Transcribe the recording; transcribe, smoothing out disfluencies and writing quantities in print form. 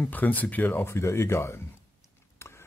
Prinzipiell auch wieder egal.